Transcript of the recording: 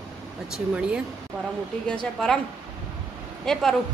પછી મળીએ. પરમ ઉઠી ગયો છે. પરમ, એ પરુ.